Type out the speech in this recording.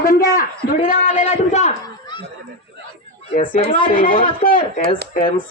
Token घ्या, जोडीदार आलेला आहे तुमचा. SM 7 SM.